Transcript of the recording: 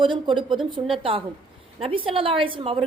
கொடுப்பதும் சுன்னத்தாகும். நபி ஸல்லல்லாஹு அலைஹி வஸல்லம்.